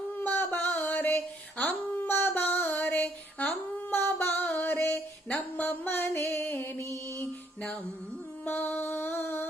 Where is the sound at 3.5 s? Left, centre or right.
Left.